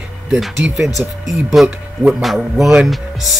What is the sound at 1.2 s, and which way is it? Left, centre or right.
Speech, centre.